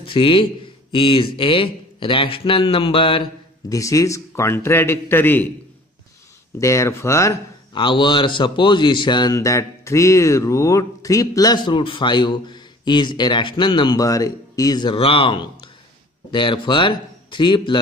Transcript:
3 is a rational number. This is contradictory. Therefore, our supposition that 3 root 3 plus root 5 is a rational number is wrong. Therefore, 3 plus